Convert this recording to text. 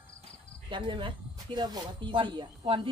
จำได้ไหมที่เราบอกว่าตี 4อ่ะ วันที่